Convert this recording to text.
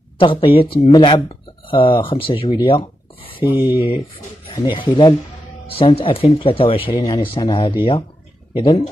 تغطية ملعب 5 جويلية في يعني خلال سنة 2023، يعني السنة هذه. إذن.